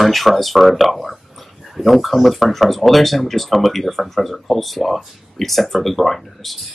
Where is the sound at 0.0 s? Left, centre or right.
Centre.